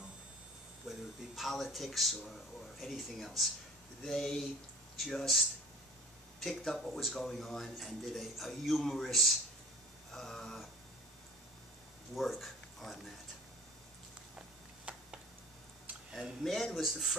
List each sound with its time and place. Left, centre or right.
0.8 s speech: centre
12.2 s speech: centre
14.9 s a sound: centre
16.1 s speech: centre